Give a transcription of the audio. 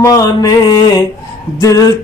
माने दिल।